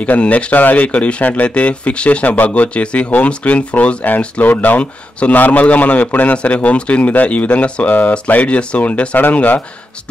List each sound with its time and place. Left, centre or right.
0.0 s speech: left